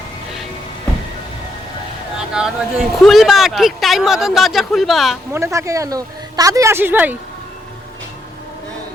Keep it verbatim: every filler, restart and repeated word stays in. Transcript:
খুলবা ঠিক টাইম মতন দরজা খুলবা, মনে থাকে যেন। তাড়াতাড়ি আসিস ভাই।